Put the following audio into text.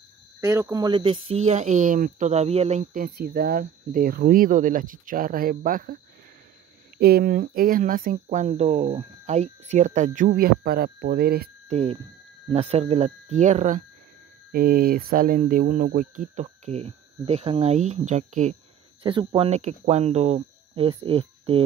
Pero como les decía, todavía la intensidad de ruido de las chicharras es baja. Ellas nacen cuando hay ciertas lluvias para poder nacer de la tierra. Salen de unos huequitos que dejan ahí, ya que se supone que cuando es